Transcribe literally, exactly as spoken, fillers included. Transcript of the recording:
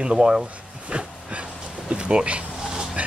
In the wild. Good boy.